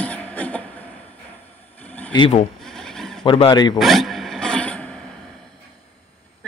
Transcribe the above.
Evil. What about evil?